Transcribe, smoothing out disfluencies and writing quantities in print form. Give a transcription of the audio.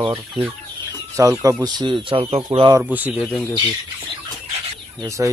और फिर चावल का भूसी, चावल का कूड़ा और भूसी दे देंगे फिर। ऐसा ही।